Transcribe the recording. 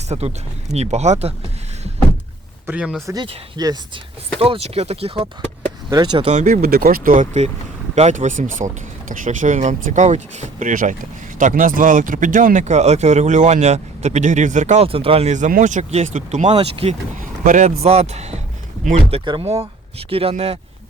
Тут ні багато. Приємно сидіть, є столички отакі, хоп. До речі, автомобіль буде коштувати 5800. Так що, якщо він вам цікавить, приїжджайте. Так, у нас два електропідйомника, електрорегулювання та підігрів дзеркал, центральний замочок є, тут туманочки, перед, зад, мультикермо шкіряне.